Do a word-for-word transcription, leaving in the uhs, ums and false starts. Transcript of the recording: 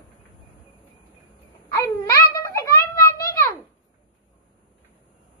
अरे मैं तुमसे कोई बात नहीं करूँ।